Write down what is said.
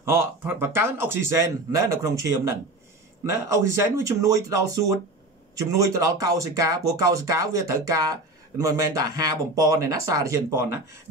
បង្កើនអុកស៊ីសែនណានៅក្នុងឈាមហ្នឹងណា។ អុកស៊ីសែនវាជំនួយទៅដល់សួត ជំនួយទៅដល់កោសិកា ព្រោះកោសិកាវាត្រូវការមិនមែនតែអាហារបំពន់ទេណា សារធាតុបំពន់ណា។